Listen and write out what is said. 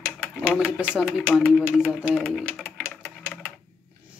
और मुझे पसंद भी पानी वाली ज़्यादा है ये।